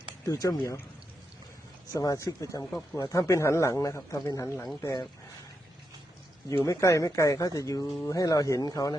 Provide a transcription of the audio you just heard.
ดูเจ้าเหมียว สมาชิกประจำครอบครัวทำเป็นหันหลังนะครับทำเป็นหันหลังแต่ อยู่ไม่ใกล้ไม่ไกลเขาจะอยู่ให้เราเห็นเขานะ